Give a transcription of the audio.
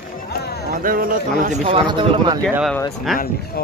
আমাদের হলো মানে যে বিশ্বকর্মা পুজো উপলক্ষে, হ্যাঁ?